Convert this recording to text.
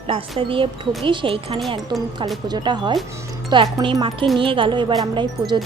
রাস্তা দিয়ে ঢুকি সেইখানেই একদম কালী পুজোটা হয়। তো এখন এই মাকে নিয়ে গেল, এবার আমরা এই পুজো।